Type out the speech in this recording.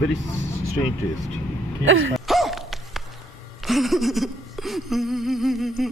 Very strange taste.